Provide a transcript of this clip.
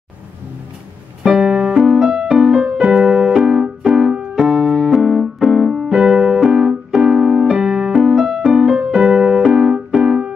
(no speech)